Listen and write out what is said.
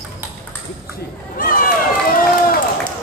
그렇지.